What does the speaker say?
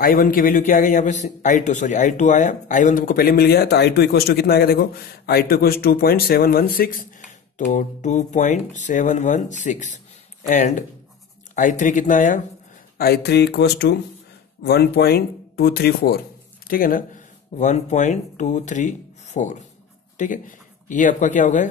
I1 की value क्या आ गई यहाँ पे, I2 आया, I1 तुमको पहले मिल गया, तो I2 equals to कितना आएगा देखो, I2 equals 2.716, तो 2.716 एंड I3 कितना आया, I3 equals to 1.234, ठीक है ना, 1.234, ठीक है। ये आपका क्या हो गया?